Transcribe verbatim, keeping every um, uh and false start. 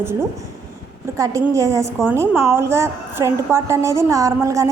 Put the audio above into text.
ఇప్పుడు కటింగ్ చేసేసుకొని మామూలుగా ఫ్రంట్ పార్ట్ అనేది నార్మల్గానే.